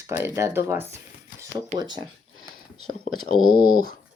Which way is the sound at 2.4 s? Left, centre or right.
Right.